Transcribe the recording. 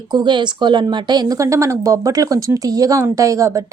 ఎక్కువగా వేసుకోవాలన్నమాట. ఎందుకంటే మనకు బొబ్బట్లు కొంచెం తీయగా ఉంటాయి కాబట్టి.